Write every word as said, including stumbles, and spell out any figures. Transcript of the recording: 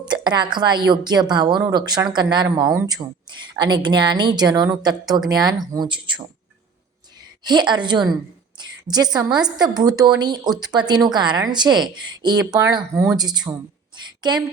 રાખવા યોગ્ય ભાવોનું રક્ષણ કરનાર મૌન છું અને જ્ઞાનીજનોનું તત્વજ્ઞાન હું જ છું. હે અર્જુન, જે સમસ્ત ભૂતોની ઉત્પત્તિનું કારણ છે એ પણ હું જ છું. કેમ?